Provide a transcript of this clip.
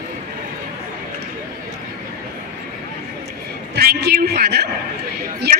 Thank you, Father.